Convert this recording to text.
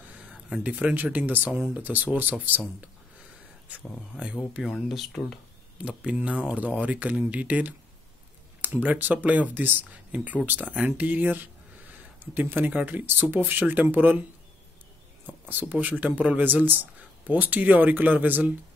and differentiating the sound, the source of sound. So I hope you understood the pinna or the auricle in detail. Blood supply of this includes the anterior tympanic artery, superficial temporal vessels, posterior auricular vessel.